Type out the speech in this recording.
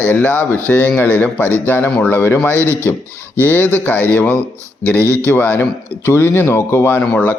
എല്ലാ വിഷയങ്ങളിലും പരിജ്ഞാനമുള്ളവരുമായിരിക്കും. ഏത് കാര്യവും ഗ്രഹിക്കുവാനും ചുഴിഞ്ഞു നോക്കുവാനുമുള്ള.